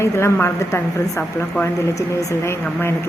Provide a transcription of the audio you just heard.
இதெல்லாம் மறந்துட்டாங்க ஃப்ரெண்ட்ஸ். அப்போல்லாம் குழந்தையில சின்ன வயசுல எங்கள் அம்மா எனக்கு.